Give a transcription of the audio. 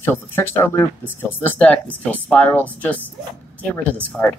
Kills the Trickstar Loop, this kills this deck, this kills Spirals. Just get rid of this card.